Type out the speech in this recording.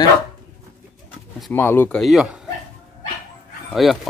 Esse maluco aí, ó. Aí, ó.